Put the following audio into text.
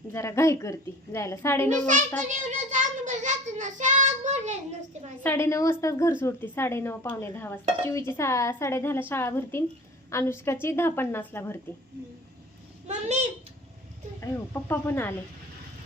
जरा घाई करते जायला. 9:30 वाजता. जातो ना, शाळात भरलेली नसते माझी. 9:30 वाजताच घर सोडते, 9:30 9:45 वाजता. चिवीची 10:30ला शाळा भरती, अनुष्काची 10:50ला भरती. मम्मी. अयो, पप्पा पण आले.